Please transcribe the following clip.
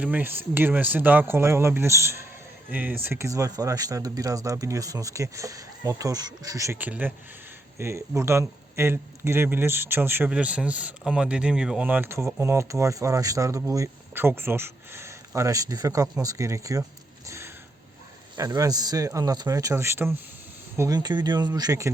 Girmesi daha kolay olabilir. 8 valf araçlarda biraz daha biliyorsunuz ki motor şu şekilde. Buradan el girebilir, çalışabilirsiniz. Ama dediğim gibi 16 valf araçlarda bu çok zor. Araç life kalkması gerekiyor. Yani ben size anlatmaya çalıştım. Bugünkü videomuz bu şekilde.